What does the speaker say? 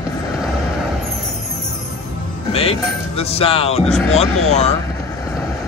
Make the sound. Just one more.